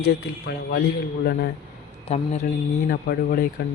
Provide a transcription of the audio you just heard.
நெஞ்சத்தில் பல வலிகள் உள்ளன. தமிழர்களின் ஈனப் படுகொலை.